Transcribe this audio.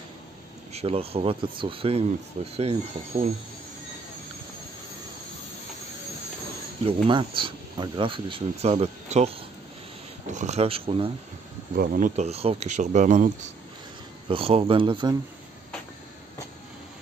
של הרחובות הצופים, צריפין, חלחול. לעומת הגרפיטי שנמצא בתוך תוככי השכונה ואמנות הרחוב, כי יש הרבה אמנות רחוב בין לבין.